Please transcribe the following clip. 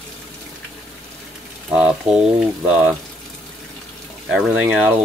Pull the everything out of the